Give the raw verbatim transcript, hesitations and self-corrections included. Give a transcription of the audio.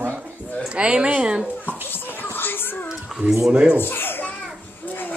Amen. Anyone else?